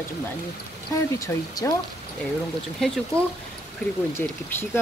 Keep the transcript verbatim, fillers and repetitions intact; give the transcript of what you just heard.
좀 많이 타협이 져 있죠. 예, 이런 거 좀 해주고, 그리고 이제 이렇게 비가